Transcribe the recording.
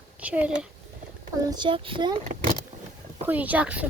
Şöyle alacaksın. Koyacaksın.